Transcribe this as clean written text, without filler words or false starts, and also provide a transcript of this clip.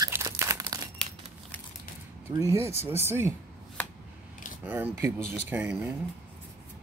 Three hits. Let's see. All right, peoples just came in.